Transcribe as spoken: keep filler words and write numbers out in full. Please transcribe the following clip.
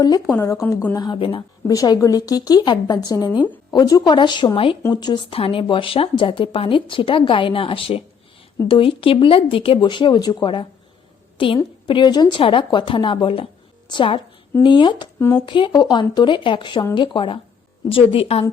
করলে কোনো রকম গুনাহ হবে না। বিষয়গুলি কি কি একবার জেনে নিন। অজু করার সময় উঁচু স্থানে বসা, যাতে পানির ছিটা গায়ে না আসে। দুই, কিবলার দিকে বসে অজু করা। তিন, প্রিয়জন ছাড়া কথা না বলা। চার, নিয়ত মুখে ও অন্তরে একসঙ্গে করা। যদি আংটি।